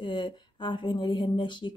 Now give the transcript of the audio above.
رافعين عليها الناشي.